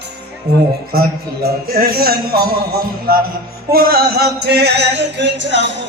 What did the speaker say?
ฮู้คักแล้วเด้อน้องลา ว่าฮักแท้คือเจ้า